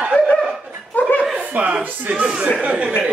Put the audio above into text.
5, 6, 7, 8.